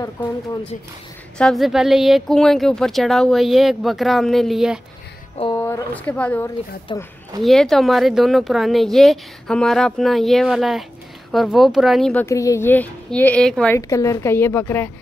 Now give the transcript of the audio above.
और कौन कौन से। सबसे पहले ये कुएं के ऊपर चढ़ा हुआ है, ये एक बकरा हमने लिया है। और उसके बाद और दिखाता हूँ। ये तो हमारे दोनों पुराने, ये हमारा अपना ये वाला है और वो पुरानी बकरी है। ये एक वाइट कलर का ये बकरा है।